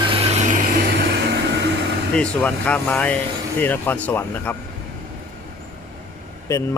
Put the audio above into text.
ที่สุวรรณค้าไม้ที่นครสวรรค์นะครับ เป็น